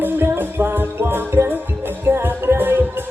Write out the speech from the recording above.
รับฝากความรักจากใคร